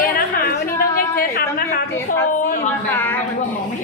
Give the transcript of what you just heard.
นะคะ วันนี้ต้องเรียกเจ๊ทัศน์นะคะทุกคน นะคะ